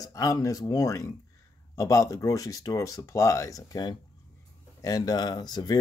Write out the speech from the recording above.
Ominous warning about the grocery store supplies, okay? And severe.